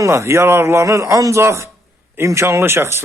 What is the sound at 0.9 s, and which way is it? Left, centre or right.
Speech, right.